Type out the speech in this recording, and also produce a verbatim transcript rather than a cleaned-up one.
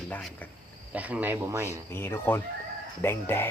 ได้เหมือนกัน แต่ข้างในบ่ไหม้นะ นี่ทุกคน แดงแด